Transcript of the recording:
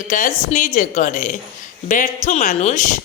কাজ নিজে করে। ব্যর্থ মানুষ।